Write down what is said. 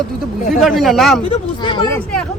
তুই তো বুঝতেই পারবি না নাম। তুই তো বুঝতেই পারিস না এখন।